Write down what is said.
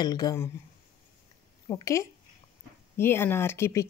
शलगम। ओके, ये अनार की पिक।